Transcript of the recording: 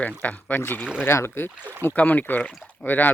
വേണ്ട വഞ്ചിക്ക് ഒരാൾക്ക് 3/4 മണിക്കൂർ. ഒരാൾ.